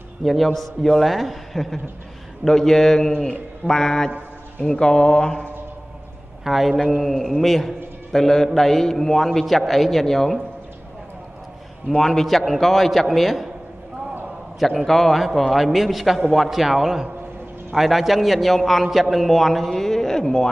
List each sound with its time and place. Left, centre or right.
0.2 s a man's voice: centre
6.4 s a man's voice: centre
12.0 s a man's voice: centre
14.6 s a man's voice: centre